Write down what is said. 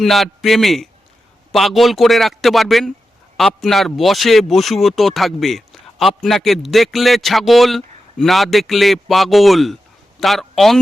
আপনার প্রেমে পাগল করে রাখতে পারবেন, আপনার বশে বশীভূত থাকবে। আপনাকে দেখলে ছাগল, না দেখলে পাগল। তার।